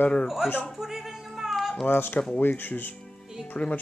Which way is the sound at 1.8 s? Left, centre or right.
Left.